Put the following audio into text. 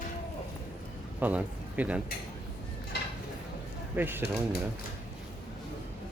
Falan filan. 5 lira, 10 lira.